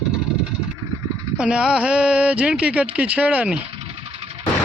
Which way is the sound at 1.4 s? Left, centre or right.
Centre.